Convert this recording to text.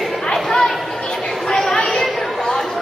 I thought you were wrong.